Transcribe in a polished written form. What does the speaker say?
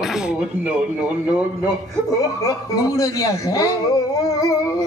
No, no, no, no. ঘুমড়ো দিয়া আছে, হ্যাঁ?